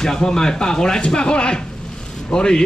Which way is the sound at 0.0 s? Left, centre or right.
Centre.